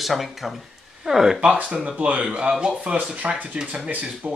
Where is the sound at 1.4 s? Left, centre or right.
Right.